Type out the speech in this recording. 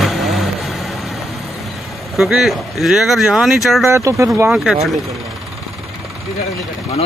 क्योंकि ये अगर यहाँ नहीं चढ़ रहा है तो फिर वहाँ क्या चढ़ेगा?